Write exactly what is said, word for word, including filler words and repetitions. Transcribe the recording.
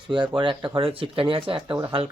শুয়ার পরে একটা ঘরে ছিটকানি আছে, একটা করে হালকা।